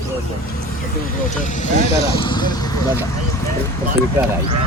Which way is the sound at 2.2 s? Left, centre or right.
Centre.